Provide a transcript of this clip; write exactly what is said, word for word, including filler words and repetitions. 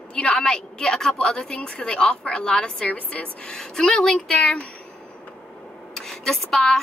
You know, I might get a couple other things because they offer a lot of services. So I'm gonna link their the spa.